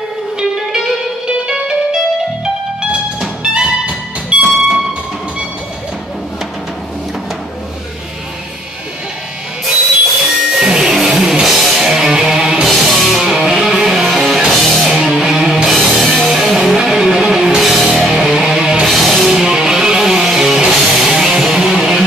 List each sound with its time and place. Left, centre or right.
0.4 s music: centre
10.6 s music: centre
12.6 s music: centre